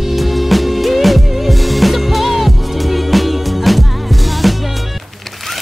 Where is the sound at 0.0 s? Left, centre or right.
Centre.